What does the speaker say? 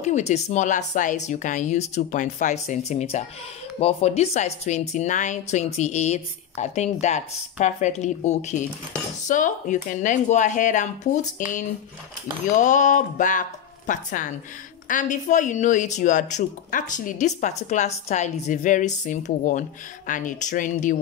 With a smaller size, you can use 2.5 centimeter, but for this size 29, 28, I think that's perfectly okay. So you can then go ahead and put in your back pattern, and before you know it, you are through. Actually, this particular style is a very simple one and a trendy one.